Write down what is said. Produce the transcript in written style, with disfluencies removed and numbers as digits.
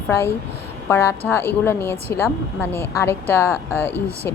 Fry, paratha এগুলো নিয়েছিলাম, মানে আরেকটা হিসেবে।